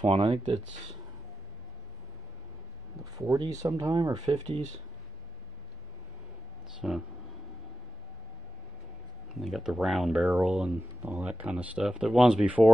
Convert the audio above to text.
One, I think that's the 40s sometime or 50s. So they got the round barrel and all that kind of stuff. The ones before.